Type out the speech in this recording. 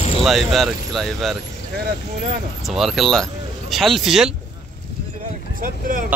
الله يبارك الله يبارك. خيرات مولانا. تبارك الله. شحال الفجل؟ 5 دراهم.